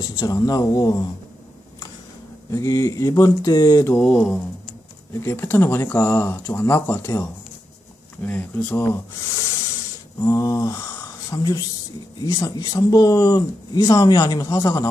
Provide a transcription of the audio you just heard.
진짜로 안 나오고, 여기 1번 때도 이렇게 패턴을 보니까 좀 안 나올 것 같아요. 네, 그래서 30, 2, 3, 3번, 2, 3이 아니면 4, 4가.